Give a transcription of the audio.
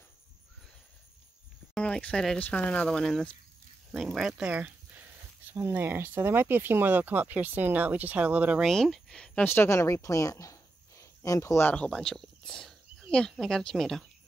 I'm really excited. I just found another one in this thing right there. This one there. So there might be a few more that'll come up here soon now. We just had a little bit of rain, but I'm still going to replant and pull out a whole bunch of weeds. Oh yeah, I got a tomato.